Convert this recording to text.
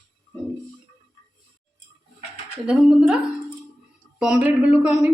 দেখুন বন্ধুরা, পমফ্রেটগুলোকে আমি